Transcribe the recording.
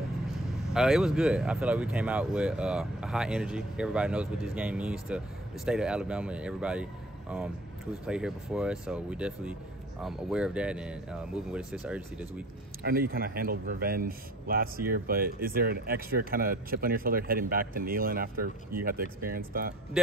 It was good. I feel like we came out with a high energy. Everybody knows what this game means to the state of Alabama and everybody who's played here before us. So we're definitely aware of that and moving with a sense of urgency this week. I know you kind of handled revenge last year, but is there an extra kind of chip on your shoulder heading back to Neyland after you had to experience that?